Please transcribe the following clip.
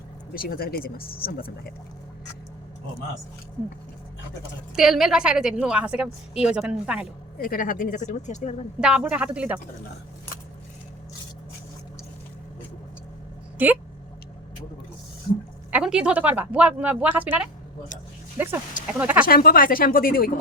বেশি ভাজা হলে যে মাছ চামড়া চামড়া হেঁটে। ও মাছ। তেল মেল রাখা যে লো আহাসে ই ওই যখন টাঙাইলো। এই কটা হাত দিয়ে নিজে কেটে মধ্যে আসতে পারবেন। দাও, আব্বুর হাতে তুলে দাও। কি এখন কি ধোতে পারবা? বুয়া বুয়া খাসবি না রে? দেখছো এখন ওইটা খা। শ্যাম্পু পাইছে, শ্যাম্পু দিয়ে দিই।